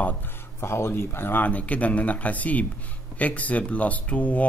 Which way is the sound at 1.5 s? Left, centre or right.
Left.